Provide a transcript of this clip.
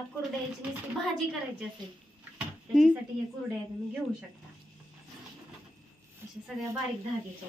कुरड्याची नुसती भाजी करायची असेल त्याच्यासाठी हे कुरड्या तुम्ही घेऊ शकता. अशा सगळ्या बारीक धाग्याच्या.